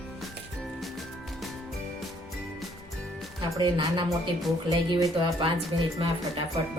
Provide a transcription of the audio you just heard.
આપણે નાના મોટી ભૂખ લાગી હોય તો આ 5 મિનિટમાં ફટાફટ.